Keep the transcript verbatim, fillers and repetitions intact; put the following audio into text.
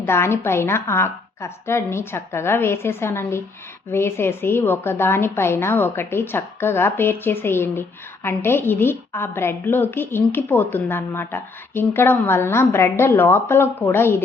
దానిపైన ఆ కస్టర్డ్ని చక్కగా వేసేసానండి. వేసేసి ఒకదానిపైన ఒకటి చక్కగా పేర్చేసేయండి. అంటే ఇది ఆ బ్రెడ్లోకి ఇంకిపోతుంది అనమాట. ఇంకడం వలన బ్రెడ్ లోపల కూడా ఇది.